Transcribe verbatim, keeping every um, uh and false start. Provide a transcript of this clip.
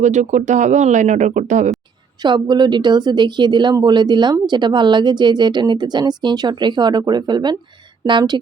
যোগাযোগ করতে হবে, অনলাইন অর্ডার করতে হবে। সবগুলো ডিটেলসে দেখিয়ে দিলাম, বলে দিলাম। যেটা ভালো লাগে, যে যেটা নিতে চান স্ক্রিনশট রেখে অর্ডার করে ফেলবেন। নাম ঠিক।